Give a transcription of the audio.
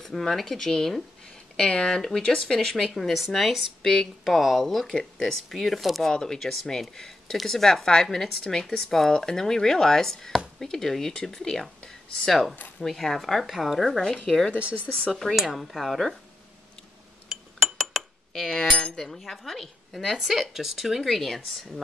Monica Jean, and we just finished making this nice big ball. Look at this beautiful ball that we just made. Took us about 5 minutes to make this ball, and then we realized we could do a YouTube video. So we have our powder right here. This is the slippery elm powder. And then we have honey, and that's it, just two ingredients.